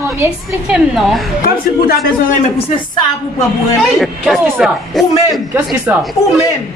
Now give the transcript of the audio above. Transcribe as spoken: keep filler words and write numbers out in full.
Manmi, eksplike m non. Kòm si pou ta bezwen renmen, pou se sa pou pran pou renmen. Qu'est-ce qui ça? Ou menm. Qu'est-ce qui ça? Ou menm.